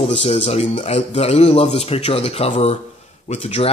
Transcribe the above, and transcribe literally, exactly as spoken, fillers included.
This is. I mean, I, I really love this picture on the cover with the dragon.